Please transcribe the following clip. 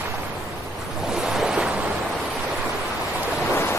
(no speech)